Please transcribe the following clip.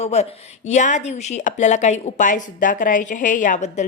या दिवशी आपल्याला काही उपाय सुद्धा करायचे आहे, याबद्दल.